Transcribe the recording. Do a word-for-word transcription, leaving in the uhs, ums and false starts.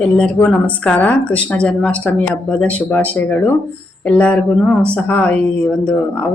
ಎಲ್ಲರಿಗೂ ನಮಸ್ಕಾರ. ಕೃಷ್ಣ ಜನ್ಮಾಷ್ಟಮಿ ಹಬ್ಬದ ಶುಭಾಶಯಗಳು ಎಲ್ಲರಿಗೂ ಸಹ. ಈ ಒಂದು.